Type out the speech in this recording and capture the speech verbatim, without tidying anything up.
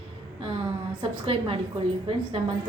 Subscribe ಮಾಡಿಕೊಳ್ಳಿ friends. ನಮ್ಮಂಥ.